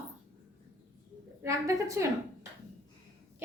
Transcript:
রাগ দেখাচ্ছ কেন?